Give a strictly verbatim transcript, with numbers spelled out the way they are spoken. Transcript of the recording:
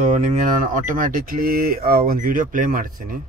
So ನಿಮಗೆ ನಾನು automatically ಒಂದು ವಿಡಿಯೋ ಪ್ಲೇ ಮಾಡ್ತೀನಿ.